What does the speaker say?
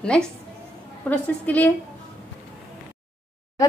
Next process के लिए।